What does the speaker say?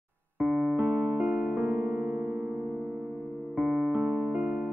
(no speech)